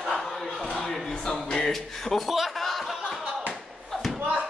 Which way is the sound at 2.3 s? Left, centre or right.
Centre.